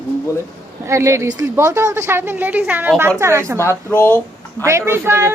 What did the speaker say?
ভুল বলে। লেডিস বলতে বলতে সারাদিন লেডিস আমার বাচ্চা অফার প্রাইস মাত্র 1800 টাকা।